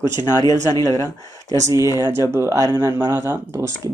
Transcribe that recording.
कुछ नारियल सा नहीं लग रहा। जैसे ये है, जब आयरन मैन मरा था तो उसके।